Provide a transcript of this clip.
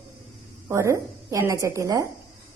ஒரு எண்ணெய் சட்டியில்.